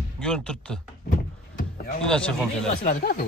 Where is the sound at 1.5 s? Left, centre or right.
Left.